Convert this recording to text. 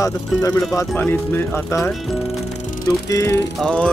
10-15 minute बाद पानी इसमें आता है, क्योंकि और।